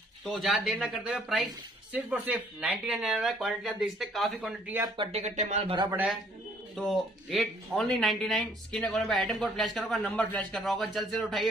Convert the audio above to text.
तो ज्यादा देर ना करते हुए प्राइस सिर्फ और सिर्फ 99 है। क्वांटिटी आप देख सकते हैं, काफी क्वांटिटी है, आप कट्टे कट्टे माल भरा पड़ा है। तो rate only 99। Screen पे item code flash कर रहा होगा, नंबर फ्लैश कर रहा होगा, जल्द से जल्द उठाइए।